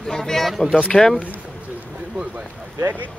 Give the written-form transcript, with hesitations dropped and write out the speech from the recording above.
Und das Camp.